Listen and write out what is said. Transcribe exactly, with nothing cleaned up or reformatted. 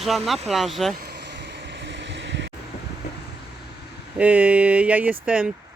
Na plażę. Yy, Ja jestem.